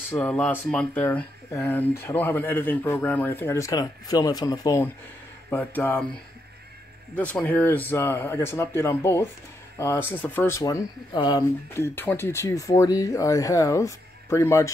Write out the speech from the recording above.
Last month there, and I don't have an editing program or anything. I just kind of film it from the phone. But this one here is, I guess, an update on both. Since the first one, the 2240, I have pretty much.